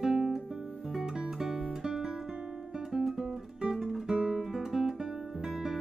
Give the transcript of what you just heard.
(no speech)